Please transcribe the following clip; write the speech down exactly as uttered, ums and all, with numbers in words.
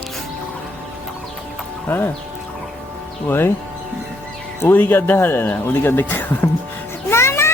হ্যাঁ, ওই ওদিকে আর দেখা যায় না, ওদিকে আর দেখতে। না না।